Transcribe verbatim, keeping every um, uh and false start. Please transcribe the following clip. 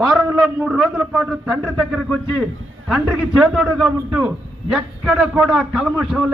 వారంలో మూడు రోజుల పాటు తండ్రి దగ్గరకు వచ్చి తండ్రికి చేదోడుగా ఉంటూ ఎక్కడ కూడా కల్మషం.